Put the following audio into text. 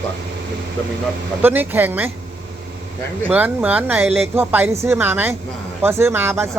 ตัดมันจะมีน็อตขัน ตัวนี้แข็งไหม แข็งดิ เหมือนในเหล็กทั่วไปที่ซื้อมาไหม ไม่ พอซื้อมามัน